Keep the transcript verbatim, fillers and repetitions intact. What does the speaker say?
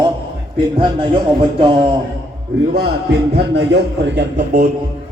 เป็นท่านนายกอบจ หรือว่าเป็นท่านนายกประจำตำบล